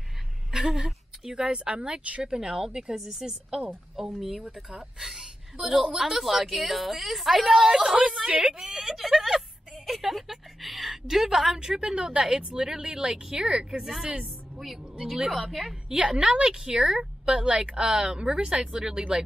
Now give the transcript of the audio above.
You guys, I'm like tripping out because this is, oh me with the cup. Well, But what I'm the fuck is vlogging, though. this? I know, it's so sick. Bitch, it's a stick. Dude, but I'm tripping though that it's literally like here, because this is. Did you grow up here? Yeah, not like here, but like Riverside's literally like